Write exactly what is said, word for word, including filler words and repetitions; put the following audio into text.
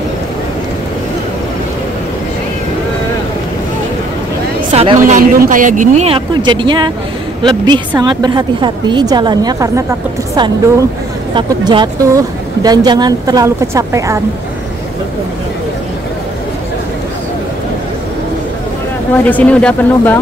Saat mengandung kayak gini, aku jadinya lebih sangat berhati-hati jalannya karena takut tersandung, takut jatuh, dan jangan terlalu kecapean. Wah, di sini udah penuh banget.